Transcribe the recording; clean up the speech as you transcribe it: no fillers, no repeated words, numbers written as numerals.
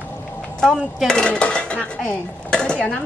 ต้มจืดนะเอ๋ก๋วยเตี๋ยวน้ำ